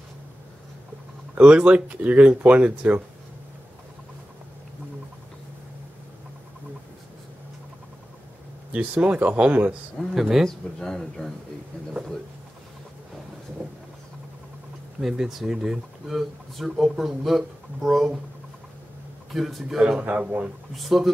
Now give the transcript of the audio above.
It looks like you're getting pointed to. You smell like a homeless. Who, me? Vagina during and then put. Maybe it's you, dude. Yeah, it's your upper lip, bro. Get it together. I don't have one. You slept in.